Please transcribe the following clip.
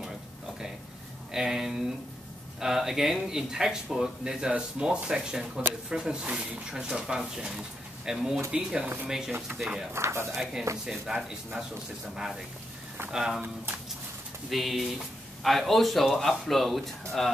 Okay, and again, in textbook, there's a small section called the frequency transfer functions, and more detailed information is there, but I can say that is not so systematic. I also upload